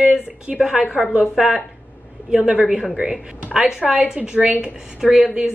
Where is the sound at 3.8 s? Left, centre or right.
Right.